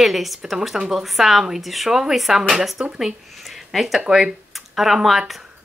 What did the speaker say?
Прелесть, потому что он был самый дешевый, самый доступный. Знаете, такой аромат.